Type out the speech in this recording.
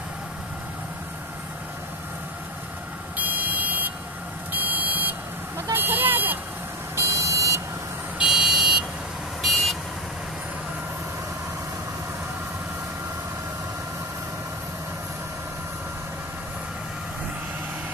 मकान छोरे आज।